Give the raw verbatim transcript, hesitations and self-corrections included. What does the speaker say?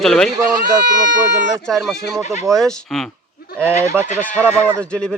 চলে ভাই? বিবরণ দেওয়ার কোনো প্রয়োজন নাই, চার মাসের মতো বয়স। হুম। এই বাচ্চাটা সারা বাংলাদেশ ডেলিভারি।